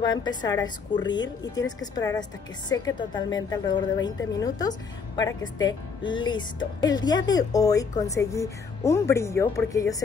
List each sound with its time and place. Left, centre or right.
0.0 s a woman's voice: centre